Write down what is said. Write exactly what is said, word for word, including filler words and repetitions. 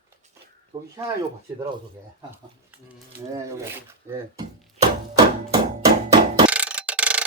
저기 희한하게 요 받치더라고, 저게. 예, 요게. 예.